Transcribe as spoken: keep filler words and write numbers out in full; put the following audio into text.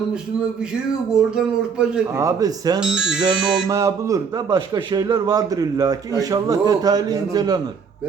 Üstüme bir şey yok, oradan ortbaca değil. Abi sen üzerine olmayabilir da başka şeyler vardır illaki. İnşallah yok, detaylı benim- incelenir.